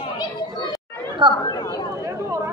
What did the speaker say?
Come.